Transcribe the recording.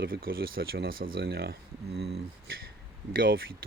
Wykorzystać o nasadzenia geofitów.